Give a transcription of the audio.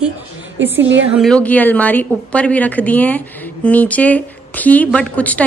इसीलिए हम लोग ये अलमारी ऊपर भी रख दिए हैं, नीचे थी बट कुछ टाइम।